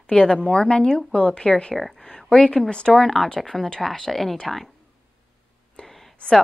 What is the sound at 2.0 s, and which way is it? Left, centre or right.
Speech, centre.